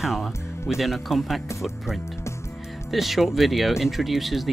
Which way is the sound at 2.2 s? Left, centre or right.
Left.